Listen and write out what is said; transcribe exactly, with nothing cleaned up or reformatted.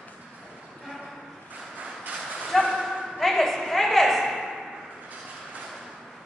Jump. Angus, Angus!